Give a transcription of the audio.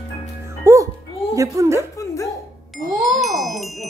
오! 예쁜데? 예쁜데? 오!